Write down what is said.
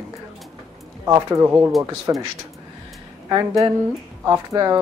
After the whole work is finished. And then after